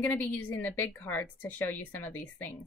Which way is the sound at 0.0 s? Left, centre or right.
Left.